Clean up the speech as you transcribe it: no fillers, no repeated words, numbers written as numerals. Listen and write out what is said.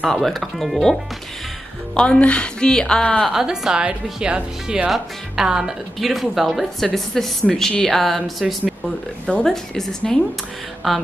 Artwork up on the wall. On the other side, we have here beautiful velvet. So this is the Smoochy, So Smooth Velvet is this name.